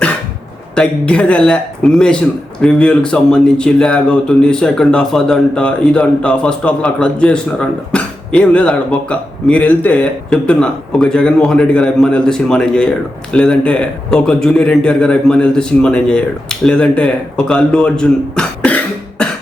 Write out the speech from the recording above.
తగ్గేదెల్లే ఉమ్మేసింది. రివ్యూలకు సంబంధించి ల్యాగ్ అవుతుంది, second half అదంట ఇదంట, first హాఫ్లో అక్కడ అది చేసినారంట. ఏం లేదు అక్కడ బొక్క. మీరు వెళ్తే చెప్తున్నా, ఒక జగన్మోహన్ రెడ్డి గారి అభిమాని వెళ్తే సినిమాని ఎంజాయ్ చేయడు, లేదంటే ఒక జూనియర్ ఎన్టీఆర్ గారి అభిమాని వెళ్తే సినిమాని ఎంజాయ్ చేయడు, లేదంటే ఒక అల్లు అర్జున్.